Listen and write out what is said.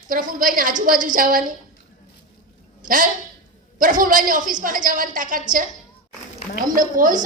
પ્રફુલભાઈની આજુબાજુ જવાની? હે, પ્રફુલભાઈની ઓફિસ પાસે જવાની તાકાત છે? અમને કોઈ.